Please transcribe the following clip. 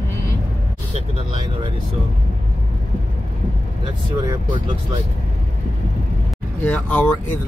Checked it online already, so let's see what the airport looks like. Yeah, hour 8.